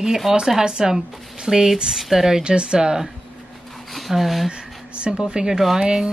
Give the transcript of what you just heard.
He also has some plates that are just simple figure drawing.